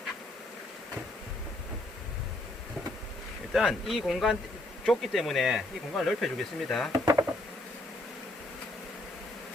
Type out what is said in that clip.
일단 이 공간 좁기 때문에 이 공간을 넓혀 주겠습니다.